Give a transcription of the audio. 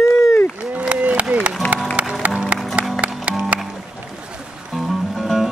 Yay!